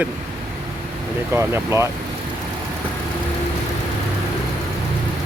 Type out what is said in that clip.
อันนี้ก็เรียบร้อย